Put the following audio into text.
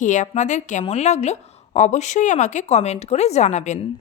খেয়ে আপনাদের কেমন লাগলো অবশ্যই আমাকে কমেন্ট করে জানাবেন।